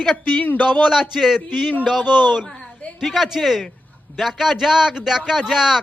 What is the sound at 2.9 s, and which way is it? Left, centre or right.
A man's voice, centre.